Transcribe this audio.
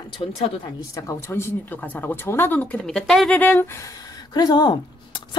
전차도 다니기 시작하고 전신주도 가설하고 전화도 놓게 됩니다. 따르릉. 그래서.